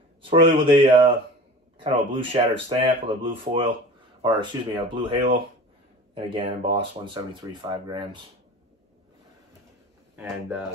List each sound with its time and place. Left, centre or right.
0.2 s speech: centre